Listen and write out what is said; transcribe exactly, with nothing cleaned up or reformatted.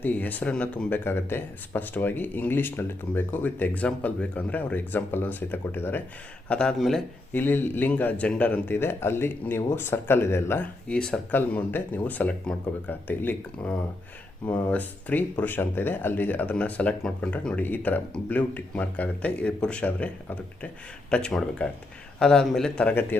ಹೆಸರನ್ನು ತುಂಬಬೇಕಾಗತ್ತೆ. ಸ್ಪಷ್ಟವಾಗಿ ಇಂಗ್ಲೀಷ್ನಲ್ಲಿ ತುಂಬಬೇಕು. ವಿತ್ ಎಕ್ಸಾಂಪಲ್ ಬೇಕಂದರೆ ಅವರು ಎಕ್ಸಾಂಪಲನ್ನು ಸಹಿತ ಕೊಟ್ಟಿದ್ದಾರೆ. ಅದಾದಮೇಲೆ ಇಲ್ಲಿ ಲಿಂಗ, ಜೆಂಡರ್ ಅಂತಿದೆ. ಅಲ್ಲಿ ನೀವು ಸರ್ಕಲ್ ಇದೆ ಅಲ್ಲ, ಈ ಸರ್ಕಲ್ ಮುಂದೆ ನೀವು ಸೆಲೆಕ್ಟ್ ಮಾಡ್ಕೋಬೇಕಾಗತ್ತೆ. ಇಲ್ಲಿ ಆ, ಮ- ಸ್ತ್ರೀ, ಪುರುಷ ಅಂತ ಇದೆ. ಅಲ್ಲಿ ಅದನ್ನು ಸೆಲೆಕ್ಟ್ ಮಾಡಿಕೊಂಡ್ರೆ ನೋಡಿ, ಈ ಥರ blue tick mark ಆಗುತ್ತೆ. ಈ ಪುರುಷ ಆದರೆ ಅದಕ್ಕೆ ಟಚ್ ಮಾಡಬೇಕಾಗತ್ತೆ. ಅದಾದಮೇಲೆ ತರಗತಿ.